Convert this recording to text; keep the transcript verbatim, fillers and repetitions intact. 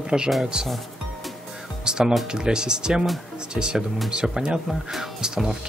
Отображаются. Установки для системы. Здесь, я думаю, все понятно. Установки.